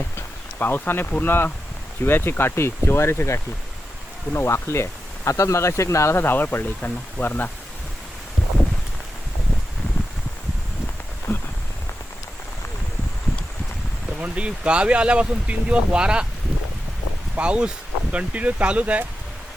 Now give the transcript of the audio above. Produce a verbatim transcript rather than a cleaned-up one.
पावसाने पूर्ण चिव्याची काठी, चिवाऱ्याची काठी पूर्ण वाकली आहे. आताच मगाशी एक नारळाचा धावळ पडले इकडनं वरना. तर म्हणजे गावी आल्यापासून तीन दिवस वारा पाऊस कंटिन्यू चालूच आहे.